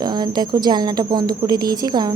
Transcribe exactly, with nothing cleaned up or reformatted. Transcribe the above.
দেখো জানলাটা বন্ধ করে দিয়েছি, কারণ।